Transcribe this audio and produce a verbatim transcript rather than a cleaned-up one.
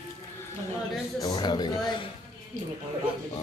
And we're having.